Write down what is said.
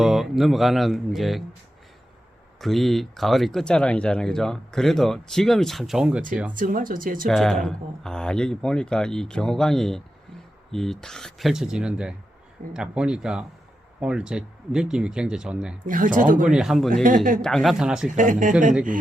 넘어가는 이제 거의 가을이 끝자락이잖아요, 그죠? 그래도 지금이 참 좋은 것 같아요. 정말 좋지. 춥지도 않고. 아, 여기 보니까 이 경호강이 이 탁 펼쳐지는데 딱 보니까 오늘 제 느낌이 굉장히 좋네. 좋은 분이 한 분 여기 딱 나타나실 것 같는 그런 느낌이.